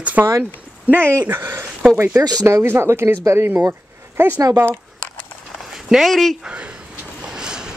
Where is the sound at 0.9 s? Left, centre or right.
Right.